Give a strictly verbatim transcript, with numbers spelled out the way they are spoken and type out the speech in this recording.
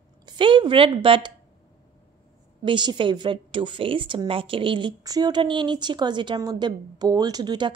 Favourite, but বেশি favourite two faced. ম্যাকের এই lip ট্রিওটা নিয়ে নিচ্ছি, কজ এটার মধ্যে বোল্ড দুইটা।